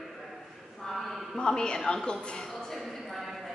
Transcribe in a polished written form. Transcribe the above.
Mommy and Uncle Tim. Uncle Tim can run.